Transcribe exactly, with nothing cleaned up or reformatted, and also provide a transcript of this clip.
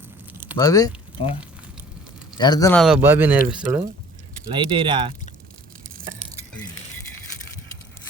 Bobby ఎడతనాలో Bobby నేర్పిస్తాడు. Light ఏరా.